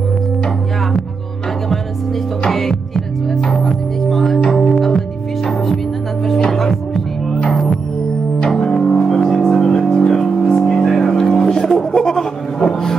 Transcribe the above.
Und ja, also im Allgemeinen ist es nicht okay, Tiere zu essen, was ich nicht mache. Aber wenn die Fische verschwinden, dann verschwindet auch Sushi.